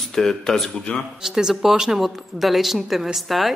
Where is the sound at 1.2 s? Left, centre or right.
Centre.